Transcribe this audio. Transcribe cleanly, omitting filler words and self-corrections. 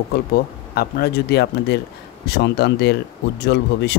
প্রকল্প। আপনারা যদি আপনাদের সন্তানদের উজ্জ্বল ভবিষ্যৎ।